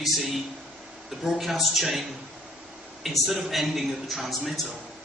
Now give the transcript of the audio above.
The broadcast chain, instead of ending at the transmitter,